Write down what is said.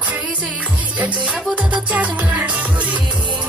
Crazy. 열대야보다 더 짜증나는 우리.